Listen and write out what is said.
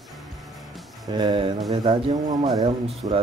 Na verdade é um amarelo misturado.